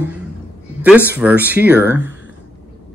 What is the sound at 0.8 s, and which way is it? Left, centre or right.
Speech, centre.